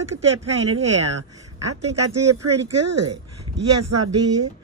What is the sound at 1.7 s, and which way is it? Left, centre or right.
Speech, right.